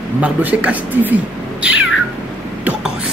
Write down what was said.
Mardoché Cash TV. Tokos.